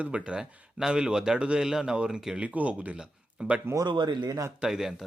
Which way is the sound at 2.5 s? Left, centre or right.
Right.